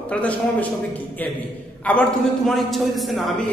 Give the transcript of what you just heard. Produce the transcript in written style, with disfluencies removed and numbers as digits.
তাহলে তার সমাবেশ হবে কি? এবি। আবার তুমি তোমার ইচ্ছা হইতেছে না আমি।